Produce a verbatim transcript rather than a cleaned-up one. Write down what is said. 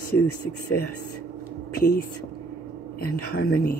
Pursue success, peace, and harmony.